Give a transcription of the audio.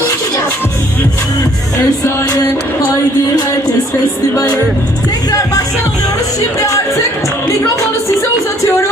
Efsane, haydi herkes festivale. Tekrar baştan alıyoruz. Şimdi artık mikrofonu size uzatıyorum.